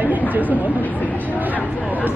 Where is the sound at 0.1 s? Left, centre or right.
Right.